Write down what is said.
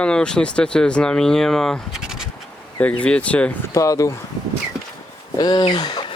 No już niestety z nami nie ma. Jak wiecie, padł.